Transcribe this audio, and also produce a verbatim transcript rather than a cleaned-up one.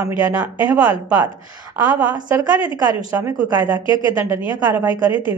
મીડિયાના અહેવાલ બાદ આવા સરકારી અધિકારીઓ સામે કોઈ કાયદાકીય કે દંડનીય કાર્યવાહી કરે તેવી.